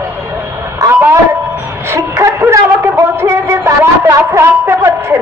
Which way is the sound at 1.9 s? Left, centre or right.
Right.